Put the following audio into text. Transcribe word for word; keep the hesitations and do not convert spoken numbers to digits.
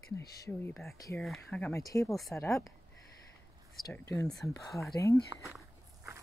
Can I show you back here? I got my table set up. Start doing some potting.